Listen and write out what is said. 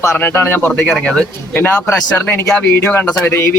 പറഞ്ഞിട്ടാണ് ഞാൻ പുറത്തേക്ക് ഇറങ്ങിയത്. പിന്നെ ആ പ്രഷറിൽ എനിക്ക് ആ വീഡിയോ കണ്ട സമയത്ത് ഈ